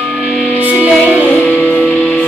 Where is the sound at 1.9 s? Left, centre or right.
Left.